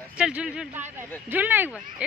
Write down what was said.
चल झूल झूल झूल ना एक बार।